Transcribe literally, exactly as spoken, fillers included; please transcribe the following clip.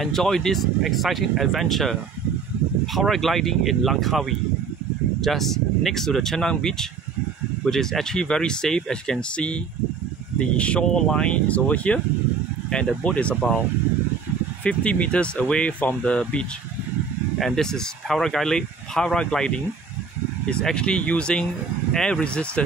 Enjoy this exciting adventure, paragliding in Langkawi, just next to the Cenang Beach, which is actually very safe. As you can see, the shoreline is over here, and the boat is about fifty meters away from the beach. And this is paragliding. Paragliding is actually using air resistance.